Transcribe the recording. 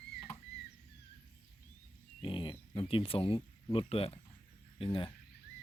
นี่น้ำจิ้มสองรสด้วย เป็นไง